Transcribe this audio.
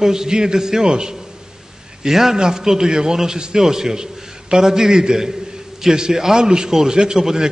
Γίνεται Θεός. Εάν αυτό το γεγονός της θεώσεως παρατηρείται και σε άλλους χώρους έξω από την